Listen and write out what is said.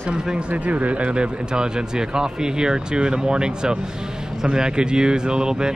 Some things they do. I know they have Intelligentsia coffee here too in the morning, so something I could use a little bit.